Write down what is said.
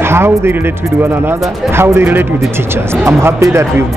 How they relate with one another, how they relate with the teachers. I'm happy that we've